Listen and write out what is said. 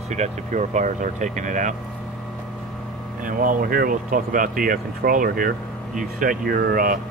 See that the purifiers are taking it out. And while we're here, we'll talk about the controller here. You set your